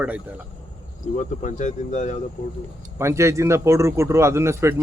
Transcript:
ಆಯ್ತಾ ಇಲ್ಲ. ಇವತ್ತು ಪಂಚಾಯತಿಂದ ಯಾವುದೋ ಪೌಡ್ರು? ಪಂಚಾಯತಿಂದ ಪೌಡ್ರು ಕೊಟ್ಟರು, ಅದನ್ನೇ ಸ್ಪ್ರೆಡ್.